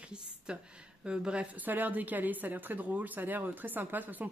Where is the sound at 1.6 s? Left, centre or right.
Right.